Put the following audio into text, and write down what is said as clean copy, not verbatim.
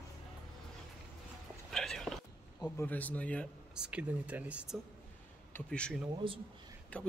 Predivno. Obavezno je skidanje tenisica, to piše i na ulazu. Tako.